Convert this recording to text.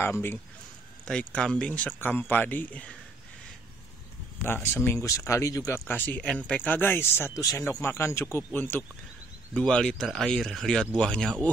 Kambing, tai kambing, sekam padi. Nah, seminggu sekali juga kasih NPK guys. 1 sendok makan cukup untuk 2 liter air. Lihat buahnya.